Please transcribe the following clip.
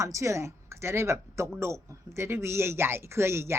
ความเชื่อไงจะได้แบบดกๆจะได้หวีใหญ่ๆ เครือใหญ่ๆ